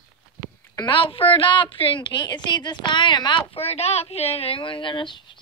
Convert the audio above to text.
I'm out for adoption. Can't you see the sign? I'm out for adoption. Anyone gonna